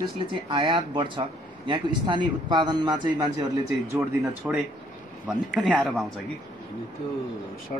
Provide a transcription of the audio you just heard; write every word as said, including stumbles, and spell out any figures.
त्यसले चाहिँ आयात बढ्छ, यहाँको स्थानीय उत्पादनमा चाहिँ मान्छेहरूले चाहिँ जोड दिन छोडे भन्ने पनि आरोप आउँछ कि? त्यो।